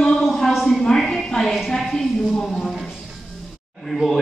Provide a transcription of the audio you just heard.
Local housing market by attracting new homeowners. We will.